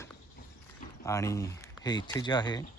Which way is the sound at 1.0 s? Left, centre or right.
Centre.